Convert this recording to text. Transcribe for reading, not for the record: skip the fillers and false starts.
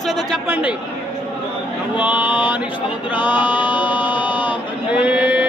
చెప్పండి. ప్రభువా నీ స్తోత్రం తండ్రి.